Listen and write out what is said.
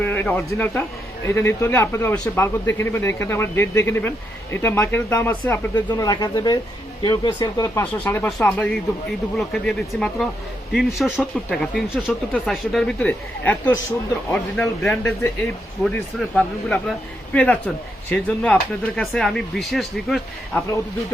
এটা অরিজিনালটা। এটা নিতে হলে আপনাদের অবশ্যই বারকোড দেখে নেবেন, এখানে আমার ডেট দেখে নেবেন। এটা মার্কেটের দাম আছে, আপনাদের জন্য রাখা যাবে, কেউ কেউ সেল করে 500, 550। আমরা ঈদ উপলক্ষে দিয়ে দিচ্ছি মাত্র 370 টাকা। 370 টাকা, 400 টাকার ভিতরে এত সুন্দর অরিজিনাল ব্র্যান্ডের যে এই বডি স্প্রে পারফিউমগুলো আপনারা পেয়ে যাচ্ছেন। সেই জন্য আপনাদের কাছে আমি বিশেষ রিকোয়েস্ট, আপনারা অতি দ্রুত।